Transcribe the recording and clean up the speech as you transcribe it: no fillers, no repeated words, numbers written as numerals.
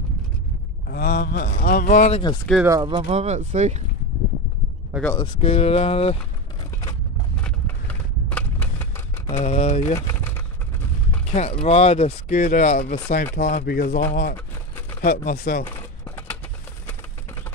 I'm riding a scooter at the moment, see? I got the scooter down there. Yeah. Can't ride a scooter at the same time because I might hurt myself.